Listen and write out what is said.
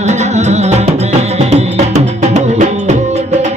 आया मैं। ओ।